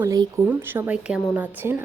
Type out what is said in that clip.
আলাইকুম, সবাই কেমন আছেন?